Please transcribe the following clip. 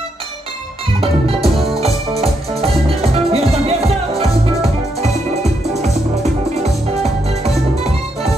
Fiesta, fiesta.